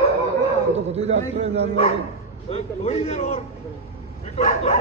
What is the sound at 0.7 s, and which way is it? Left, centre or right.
Speech, right.